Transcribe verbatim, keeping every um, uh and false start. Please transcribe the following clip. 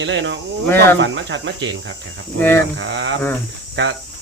เลยเนาะโอ้ แม่น ความฝันมาชัดมาเจนครับแท้ครับ แม่น ครับ เออ ก็